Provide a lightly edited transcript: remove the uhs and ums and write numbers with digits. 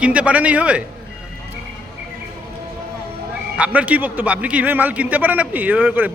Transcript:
কিনতে পারেন এইভাবে? আপনার কি বক্তব্য? আপনি কি এইভাবে মাল কিনতে পারেন? আপনি এভাবে করে?